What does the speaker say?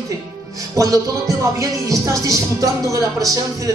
Cuando todo te va bien y estás disfrutando de la presencia de